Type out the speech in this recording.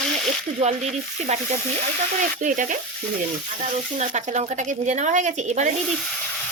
একটু জল দিয়ে দিচ্ছি বাটিটা ধুয়ে, হালকা করে একটু এটাকে ভেজে নিচ্ছি। আদা রসুন আর কাঁচা লঙ্কাটাকে ভেজে নেওয়া হয়ে গেছে। এবারে দিয়ে দিচ্ছি।